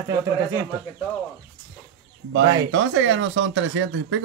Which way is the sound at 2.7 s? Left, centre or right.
Right.